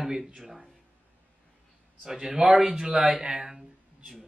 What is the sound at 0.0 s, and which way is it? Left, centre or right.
Speech, centre.